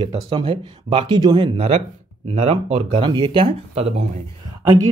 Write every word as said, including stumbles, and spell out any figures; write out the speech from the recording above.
ये तत्सम है। बाकी जो है नरक, नरम और गरम, ये क्या है? तद्भव है।